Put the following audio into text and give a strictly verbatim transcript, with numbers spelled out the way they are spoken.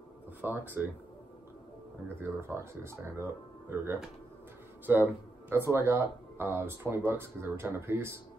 The Foxy. I can get the other Foxy to stand up. There we go. So that's what I got. Uh, it was twenty bucks because they were ten a piece.